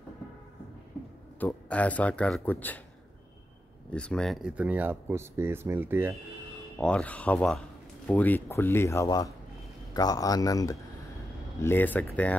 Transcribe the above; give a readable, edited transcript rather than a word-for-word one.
तो ऐसा कर कुछ इसमें इतनी आपको स्पेस मिलती है और हवा, पूरी खुली हवा का आनंद ले सकते हैं।